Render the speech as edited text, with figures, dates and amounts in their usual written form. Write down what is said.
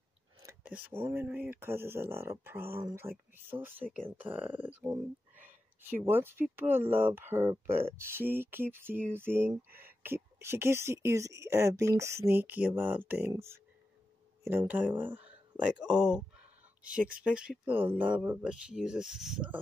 This woman right here causes a lot of problems. Like, I'm so sick and tired of this woman. She wants people to love her, but she keeps being sneaky about things. You know what I'm talking about? Like, oh, she expects people to love her, but she uses a